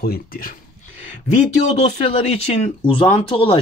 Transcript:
Point'tir. Video dosyaları için uzantı